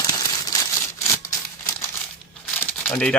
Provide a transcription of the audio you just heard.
And